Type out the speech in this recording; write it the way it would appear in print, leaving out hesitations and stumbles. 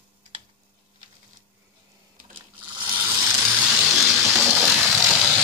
(no speech)